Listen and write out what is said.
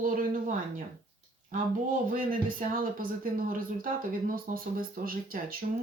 Руйнування. Або ви не досягали позитивного результату відносно особистого життя. Чому?